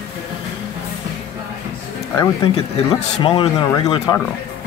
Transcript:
I would think it looks smaller than a regular taco.